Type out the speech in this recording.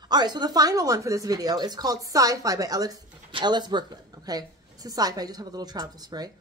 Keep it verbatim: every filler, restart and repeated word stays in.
All right, so the final one for this video is called Sci-Fi by Alex, Ellis Brooklyn, okay? This is Sci-Fi. I just have a little travel spray.